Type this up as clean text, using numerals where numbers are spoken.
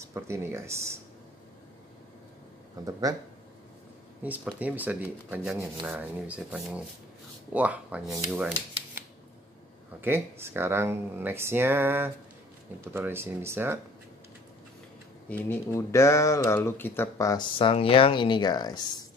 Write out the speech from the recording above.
Seperti ini guys. Mantap kan? Ini sepertinya bisa dipanjangin. Nah, ini bisa dipanjangin. Wah, panjang juga nih. Oke, sekarang nextnya ini putar di sini bisa. Ini udah, lalu kita pasang yang ini guys.